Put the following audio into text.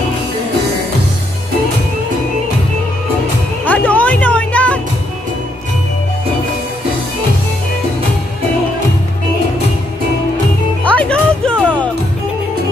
Hadi oyna oyna. Ay ne oldu?